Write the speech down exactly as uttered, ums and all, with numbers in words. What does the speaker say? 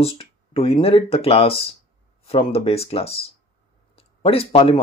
To inherit the class from the base class. What is polymorphism?